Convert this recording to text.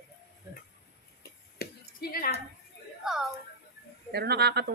Pero nakakatuwa.